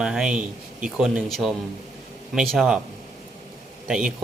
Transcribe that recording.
มาให้อีกคนหนึ่งชม ไม่ชอบ แต่อีก